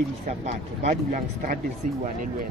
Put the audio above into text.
Dumedisa batho ba dulang strateng se one le wena.